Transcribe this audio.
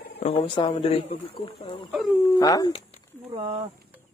Ano, kamusta ka mo diri? Ha? Mura.